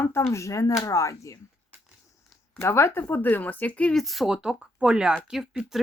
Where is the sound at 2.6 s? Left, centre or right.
Left.